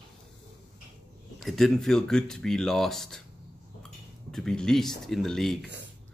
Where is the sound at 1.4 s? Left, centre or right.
Centre.